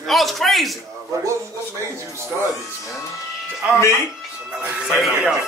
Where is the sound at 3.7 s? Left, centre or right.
Left.